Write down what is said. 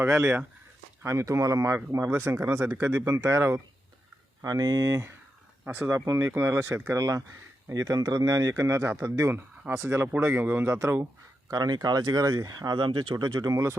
बघायला या. आम्ही तुम्हाला मार्गदर्शन करण्यासाठी कधी पण तयार आहोत. आणि असंच आपण एकूणाला शेतकऱ्याला हे तंत्रज्ञान एकनाच्या हातात देऊन असं ज्याला पुढं घेऊन घेऊन जात राहू, कारण ही काळाची गरज आहे. आज आमचे छोटे छोटे मुलं.